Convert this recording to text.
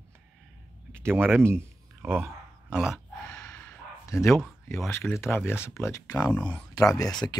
Aqui tem um araminho, ó, olha lá. Entendeu? Eu acho que ele atravessa pro lado de cá ou não? Atravessa aqui,